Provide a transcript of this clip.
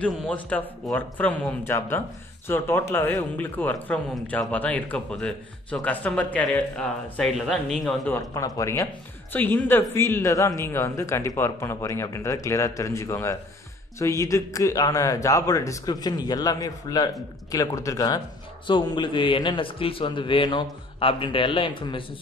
இது most of work from home job தான். So டோட்டலாகவே உங்களுக்கு work from home ஜாபாக தான் இருக்க போகுது. So customer care சைடில் தான் நீங்கள் வந்து ஒர்க் பண்ண போகிறீங்க. ஸோ இந்த ஃபீல்டில் தான் நீங்கள் வந்து கண்டிப்பாக ஒர்க் பண்ண போகிறீங்க அப்படின்றத கிளியராக தெரிஞ்சுக்கோங்க. ஸோ இதுக்கு ஆன ஜாபோட டிஸ்கிரிப்ஷன் எல்லாமே ஃபுல்லாக கீழே கொடுத்துருக்காங்க. ஸோ உங்களுக்கு என்னென்ன ஸ்கில்ஸ் வந்து வேணும் அப்படின்ற எல்லா இன்ஃபர்மேஷன்ஸ்.